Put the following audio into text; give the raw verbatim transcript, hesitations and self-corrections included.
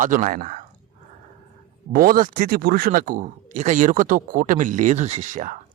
నాయన. బోధస్థితి పురుషునకు ఇక ఎరుకతో కూటమి లేదు శిష్య.